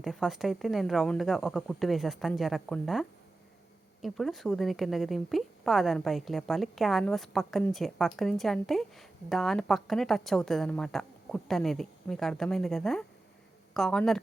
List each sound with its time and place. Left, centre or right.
0.0 s a woman's voice: centre